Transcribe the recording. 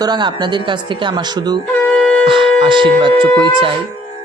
সুতরাং আপনাদের কাছ থেকে আমার শুধু আশীর্বাদটুকুই চাই।